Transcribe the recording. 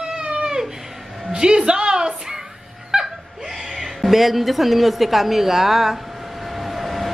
Jesus! Bèl, m desann luminosité kamera.